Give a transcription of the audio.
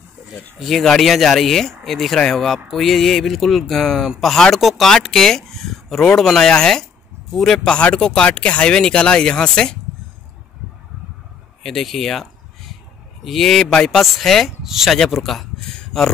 ये गाड़ियाँ जा रही है, ये दिख रहा होगा आपको। ये बिल्कुल पहाड़ को काट के रोड बनाया है, पूरे पहाड़ को काट के हाईवे निकाला है यहाँ से। ये देखिए आप, ये बाईपास है शाजापुर का। और।